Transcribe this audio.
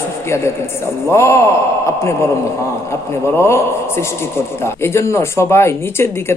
শুকরিয়া আদায় করতেছে, আল্লাহ আপনি বড় মহান, আপনি বড় সৃষ্টিকর্তা। এই জন্য সবাই নিচের দিকে।